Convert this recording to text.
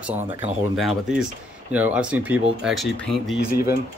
On that kind of hold them down. But these, you know, I've seen people actually paint these even.